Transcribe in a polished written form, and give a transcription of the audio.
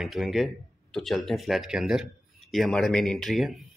होंगे। तो चलते हैं फ्लैट के अंदर। ये हमारा मेन एंट्री है।